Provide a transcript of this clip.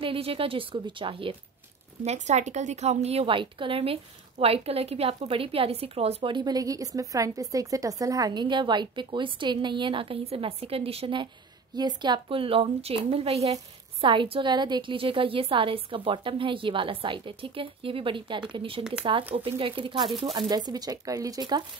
ले लीजिएगा जिसको भी चाहिए। नेक्स्ट आर्टिकल दिखाऊंगी ये वाइट कलर में। वाइट कलर की भी आपको बड़ी प्यारी सी क्रॉस बॉडी मिलेगी। इसमें फ्रंट पे से एक से टसल हैंगिंग है, वाइट पे कोई स्टेन नहीं है, ना कहीं से मैसी कंडीशन है। ये इसकी आपको लॉन्ग चेन मिल रही है। साइड्स वगैरह देख लीजिएगा। ये सारा इसका बॉटम है, ये वाला साइड है, ठीक है। ये भी बड़ी प्यारी कंडीशन के साथ ओपन करके दिखा देती हूँ, अंदर से भी चेक कर लीजिएगा।